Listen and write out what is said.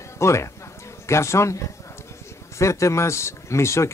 Ωραία. Γκαρσόν, φέρτε μας μισό.